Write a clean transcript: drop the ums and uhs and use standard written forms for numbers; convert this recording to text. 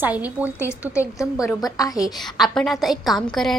सायली बोलतेस तू ते एकदम बरोबर आहे. आपण आता एक काम करायला.